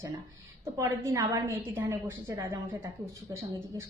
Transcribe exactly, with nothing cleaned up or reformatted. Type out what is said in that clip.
না। তো পরের দিন আবার মেয়েটি ধ্যানে বসেছে। রাজামশাই তাকে উৎসুকের সঙ্গে জিজ্ঞেস।